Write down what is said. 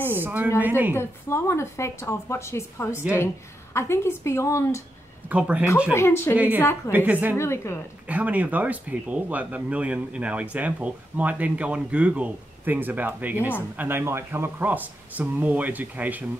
So many. The flow-on effect of what she's posting, I think, is beyond comprehension. Comprehension, exactly. Because it's really good. How many of those people, like the million in our example, might then go and Google things about veganism, and they might come across some more education.